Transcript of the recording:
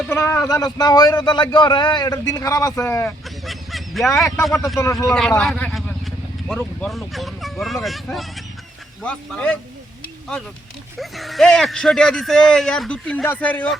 তো না জানোস না, হই রোদা লাগে রে, এটার দিন খারাপ আছে। বিয়া একটা করতে তো না শালা বেড়া। বড় বড় লোক, বড় লোক। বড় লোক আছে। বস। এই 100 টাকা দিছে, ইয়ার দু তিনটা আছে।